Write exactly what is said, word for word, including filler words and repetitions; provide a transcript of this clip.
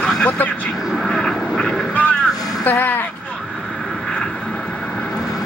What the... What the heck?